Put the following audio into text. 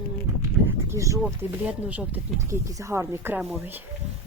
Такий жовтий, блідно-жовтий, тут такий якийсь гарний, кремовий.